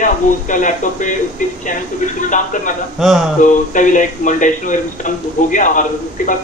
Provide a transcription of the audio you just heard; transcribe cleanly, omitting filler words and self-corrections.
वो उसका लैपटॉप पे उसके चैनल पे कुछ कुछ काम करना था। हाँ। तो उसका भी लाइक मोनेटाइजेशन वगैरह कुछ काम हो गया और उसके बाद।